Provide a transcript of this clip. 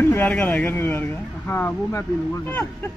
निर्विहार का रहेगा, निर्विहार का। हाँ वो मैं पी लूंगा।